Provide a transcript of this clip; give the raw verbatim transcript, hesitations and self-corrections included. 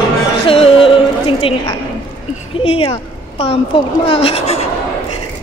คือจริงๆอ่ะ พี่อะตามโฟร์มา